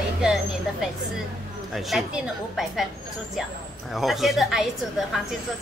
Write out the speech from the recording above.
一个你的粉丝来订了500块猪脚，他觉得阿姨煮的黄金猪。